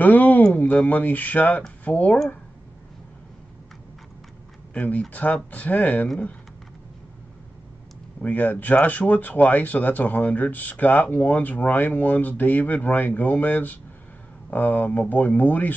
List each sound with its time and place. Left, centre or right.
0.0 s a sound: left
0.8 s speech: left
4.7 s speech: left
8.2 s speech: left